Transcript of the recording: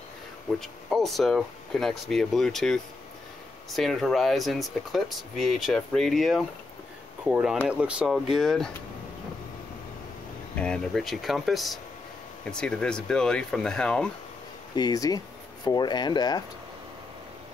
which also connects via Bluetooth. Standard Horizons Eclipse VHF radio. Cord on it looks all good. And a Ritchey compass. You can see the visibility from the helm. Easy, fore and aft.